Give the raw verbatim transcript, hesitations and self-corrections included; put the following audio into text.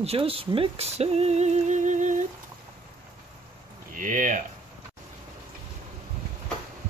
Just mix it. Yeah.